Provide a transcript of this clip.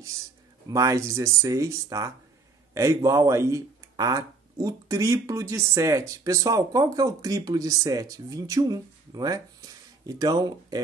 Mais 16, tá? É igual aí a o triplo de 7. Pessoal, qual que é o triplo de 7? 21, não é? Então,